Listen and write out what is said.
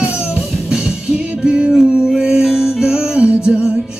Keep you in the dark.